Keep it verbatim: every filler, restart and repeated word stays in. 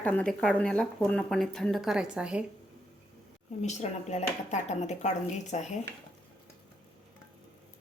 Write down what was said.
ताटामध्ये काढून याला पूर्णपणे थंड करायचं आहे. हे मिश्रण आपल्याला एका ताटामध्ये काढून घ्यायचं आहे.